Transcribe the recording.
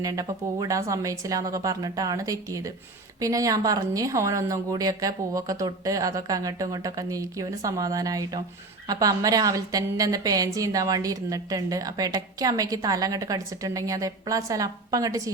അപ്പോൾ പൂവിടാൻ സമ്മതിച്ചില്ല എന്നൊക്കെ പറഞ്ഞിട്ടാണ് തെറ്റിയത്. പിന്നെ ഞാൻ പറഞ്ഞ് ഓനൊന്നും കൂടിയൊക്കെ പൂവൊക്കെ തൊട്ട് അതൊക്കെ അങ്ങോട്ടും ഇങ്ങോട്ടൊക്കെ നീക്കി ഓന് സമാധാനമായിട്ടോ. അപ്പം അമ്മ രാവിലെ തന്നെ ഒന്ന് പേൻ ചീന്താൻ വേണ്ടി ഇരുന്നിട്ടുണ്ട്. അപ്പോൾ ഇടയ്ക്ക് അമ്മയ്ക്ക് തല അങ്ങോട്ട് കടിച്ചിട്ടുണ്ടെങ്കിൽ അത് എപ്പോഴാ വെച്ചാൽ അപ്പം അങ്ങോട്ട്.